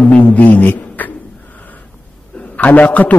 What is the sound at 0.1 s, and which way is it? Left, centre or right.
A man's voice, left.